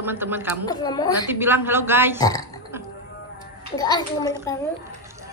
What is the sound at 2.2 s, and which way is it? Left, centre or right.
Speech, centre.